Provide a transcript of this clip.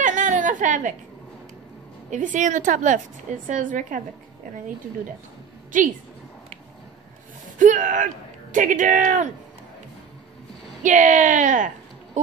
Not enough havoc. If you see in the top left, it says Wreak Havoc, and I need to do that. Jeez. Take it down! Yeah!